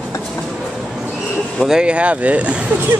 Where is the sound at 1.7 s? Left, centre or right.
Centre.